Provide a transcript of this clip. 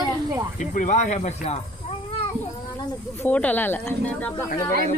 இப்படி வா ஹேமஷா. ஃபோட்டோலாம் இல்லை.